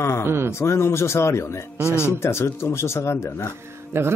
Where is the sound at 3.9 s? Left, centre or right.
Right.